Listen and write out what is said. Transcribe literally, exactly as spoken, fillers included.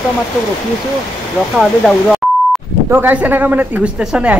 মাত্ৰ ৰখি আছোঁ, ৰখা হ'লে যাওঁ ৰ। তো গাইছ, এনেকৈ মানে টিহু ষ্টেচনে।